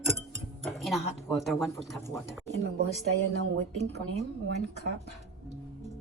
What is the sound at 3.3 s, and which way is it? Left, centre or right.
Speech, right.